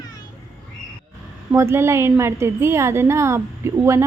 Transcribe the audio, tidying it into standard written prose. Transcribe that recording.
ಮೊದಲೆಲ್ಲ ಏನು ಮಾಡ್ತಿದ್ವಿ, ಅದನ್ನು ಹೂವನ್ನು.